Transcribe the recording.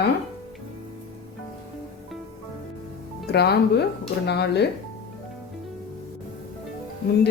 கிராம்பு ஒரு 4, முந்திரி.